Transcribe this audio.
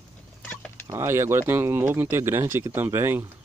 Ah, e agora tem um novo integrante aqui também.